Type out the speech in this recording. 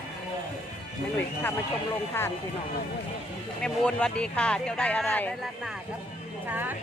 แม่หนุ่ยพามาชมโรงทานพี่น้อง แม่มูลสวัสดีค่ะ เจ้าได้อะไร ได้ราดหน้าครับค่ะ